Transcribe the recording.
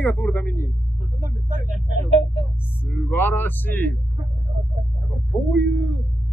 が通るために。素晴らしい。やっぱこういう。